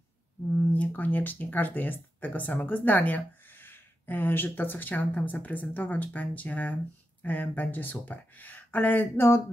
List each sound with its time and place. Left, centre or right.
0.6 s speech: left